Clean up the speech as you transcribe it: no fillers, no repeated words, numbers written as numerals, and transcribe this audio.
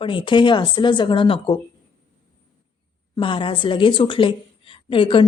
पण इथे हे असलं जगणं नको. महाराज लगेच उठले. निळकंठ.